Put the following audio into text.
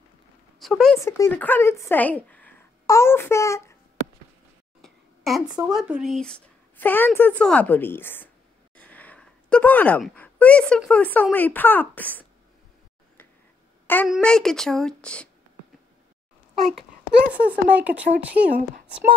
So basically the credits say, all fans and celebrities, fans and celebrities. The bottom, reason for so many pops. And megachurch. Like, this is a megachurch here, small.